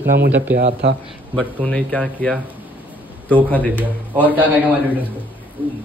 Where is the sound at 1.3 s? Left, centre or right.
Centre.